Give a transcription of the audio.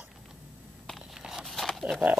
If I